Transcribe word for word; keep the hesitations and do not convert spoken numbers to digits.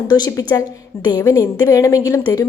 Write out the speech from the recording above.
സന്തോഷിപ്പിച്ചാൽ ദേവൻ എന്ത് വേണമെങ്കിലും തരും.